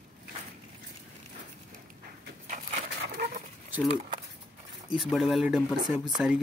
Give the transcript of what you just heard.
चलो इस बड़े वाले डंपर से अब सारी।